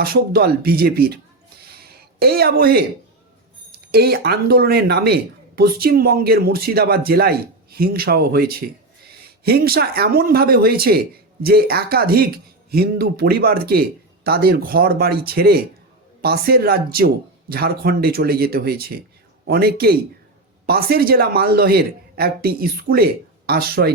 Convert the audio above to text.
শাসক দল বিজেপির। এই আবহে এই আন্দোলনের নামে পশ্চিমবঙ্গের মুর্শিদাবাদ জেলায় হিংসাও হয়েছে। হিংসা এমনভাবে হয়েছে যে একাধিক হিন্দু পরিবারকে তাদের ঘর বাড়ি ছেড়ে পাশের রাজ্য ঝাড়খণ্ডে চলে যেতে হয়েছে। অনেকেই পাশের জেলা মালদহের একটি স্কুলে আশ্রয়।